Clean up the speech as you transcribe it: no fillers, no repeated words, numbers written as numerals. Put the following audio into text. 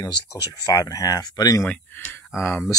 It was closer to 5.5. But anyway, this